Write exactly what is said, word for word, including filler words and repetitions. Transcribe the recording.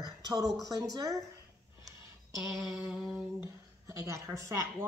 Total Cleanser, and I got her fat wash.